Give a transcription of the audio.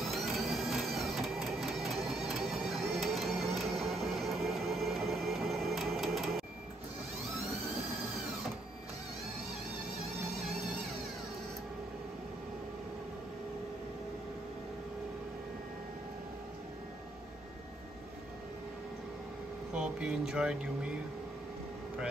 Hope you enjoyed your meal.